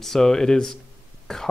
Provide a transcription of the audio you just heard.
So it is.